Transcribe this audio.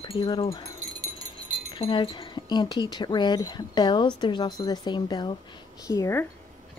Pretty little kind of antique red bells. There's also the same bell here.